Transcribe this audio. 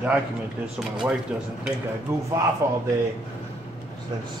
Document this so my wife doesn't think I goof off all day, since